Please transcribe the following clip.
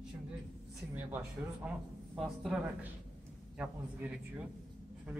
Şimdi silmeye başlıyoruz ama bastırarak yapmanız gerekiyor. Şöyle.